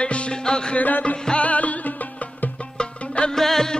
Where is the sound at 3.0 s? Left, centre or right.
Left.